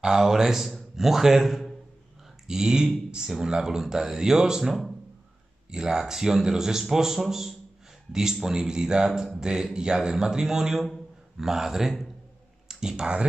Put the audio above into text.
Ahora es mujer y, según la voluntad de Dios, ¿no? Y la acción de los esposos, disponibilidad de ya del matrimonio, madre y padre.